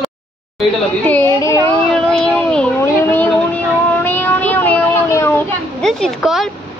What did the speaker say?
This is called.